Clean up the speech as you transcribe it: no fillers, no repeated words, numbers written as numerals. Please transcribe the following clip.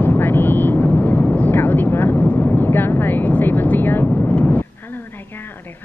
快啲搞掂啦！而家係1/4。Hello，大家，我哋。